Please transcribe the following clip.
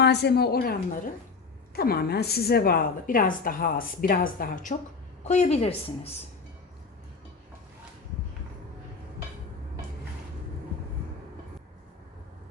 Malzeme oranları tamamen size bağlı. Biraz daha az, biraz daha çok koyabilirsiniz.